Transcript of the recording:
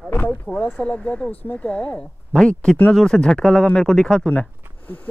अरे भाई थोड़ा सा लग गया तो उसमें क्या है? भाई कितना जोर से झटका लगा मेरे को दिखा तूने।